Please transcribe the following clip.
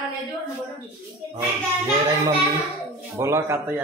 हाँ, ये रही मम्मी, बोला का तैयार।